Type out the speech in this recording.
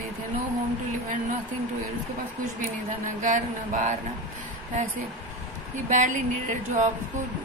थे। No home to live and nothing to eat. उसके पास कुछ भी नहीं था, ना घर, ना बार, ना पैसे। He badly needed job. उसको।